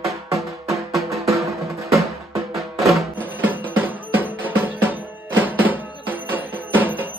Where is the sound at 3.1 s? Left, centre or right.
Right.